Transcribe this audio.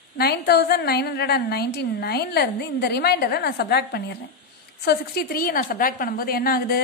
9999லேருந்து இந்த ரிமைண்டரை நான் சப்ராக்ட் பண்ணிடுறேன். ஸோ 63 நான் சப்ராக்ட் பண்ணும்போது என்ன ஆகுது?